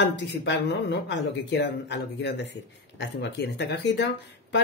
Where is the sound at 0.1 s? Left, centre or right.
Left.